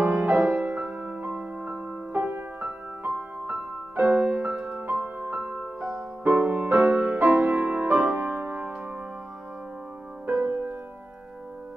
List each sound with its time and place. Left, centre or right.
0.0 s music: right
0.7 s music: right
4.7 s music: right
5.8 s music: centre
6.2 s music: right
7.2 s music: right
10.2 s music: right